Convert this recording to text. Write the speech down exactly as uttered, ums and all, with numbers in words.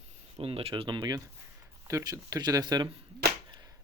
Bunu da çözdüm bugün. Türkçe, Türkçe defterim.